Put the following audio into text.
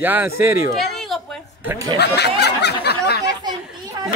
Ya, en serio. ¿Qué digo, pues? Lo que sentí.